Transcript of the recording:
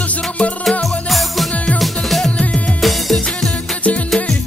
تشرب مرة وأنا كل يوم دلالي. تجيني تجيني.